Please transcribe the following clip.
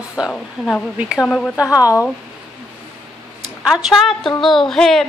Also, and I will be coming with a haul. I tried the little head.